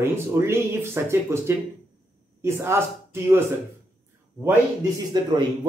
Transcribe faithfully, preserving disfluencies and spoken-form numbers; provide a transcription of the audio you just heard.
Only if such a question is asked to yourself. Why this is the drawing?